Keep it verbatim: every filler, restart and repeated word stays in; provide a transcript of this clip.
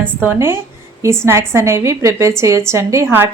తోనే ఈ స్నాక్స్ అనేవి ప్రిపేర్ చేయొచ్చండి. హాట్.